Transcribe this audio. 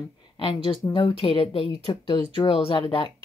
And just notate it that you took those drills out of that.